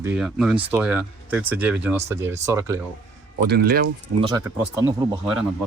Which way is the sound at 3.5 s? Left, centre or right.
Right.